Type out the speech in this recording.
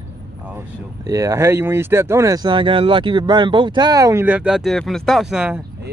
Oh, sure. Yeah, I heard you when you stepped on that sign, gonna look like you were burning both tires when you left out there from the stop sign.